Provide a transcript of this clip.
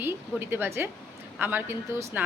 ঘড়িতে বাজে। আমার কিন্তু স্নান।